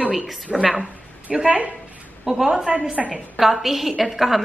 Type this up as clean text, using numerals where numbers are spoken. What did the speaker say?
Weeks from now. You okay? We'll go outside in a second. Got the Ithka